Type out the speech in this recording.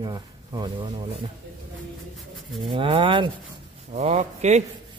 Oh, di ba? Nawala na. Yan. Okay.